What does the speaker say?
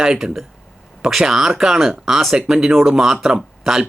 ആയിട്ടുണ്ട്. പക്ഷെ ആർക്കാണ് ആ സെഗ്മെൻറ്റിനോട് മാത്രം താല്പര്യം?